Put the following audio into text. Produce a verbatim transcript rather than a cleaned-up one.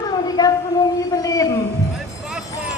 Und die Gastronomie beleben.